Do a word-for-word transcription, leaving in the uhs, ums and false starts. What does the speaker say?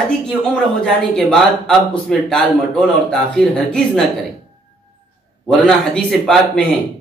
शादी की उम्र हो जाने के बाद अब उसमें टाल मटोल और ताखीर हरगिज़ न करें, वरना हदीस पाक में है।